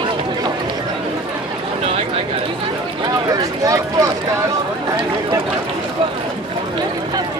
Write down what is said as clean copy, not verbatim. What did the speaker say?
No, I got it.